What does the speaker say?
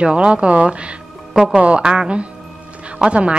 咗咯，嗰個罌，我就買。